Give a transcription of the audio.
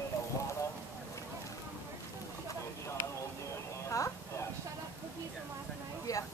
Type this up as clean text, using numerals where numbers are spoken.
Huh? Shut up cookies from last night? Yeah.